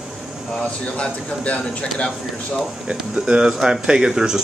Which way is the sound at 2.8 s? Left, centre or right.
Centre.